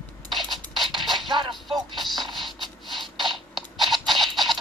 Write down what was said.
I gotta focus.